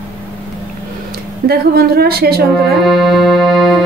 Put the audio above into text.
দেখো বন্ধুরা, শেষ অন্তরা।